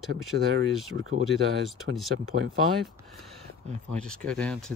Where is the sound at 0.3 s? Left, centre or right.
Right.